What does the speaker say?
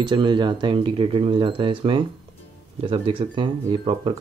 Feature मिल जाता है, integrated मिल जाता है इसमें, जैसा आप देख सकते हैं ये प्रॉपर।